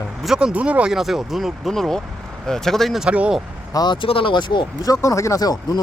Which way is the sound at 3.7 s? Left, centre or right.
Left.